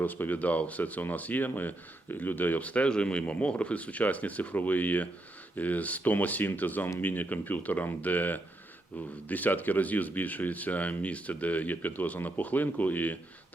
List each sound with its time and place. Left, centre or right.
0.0 s speech: left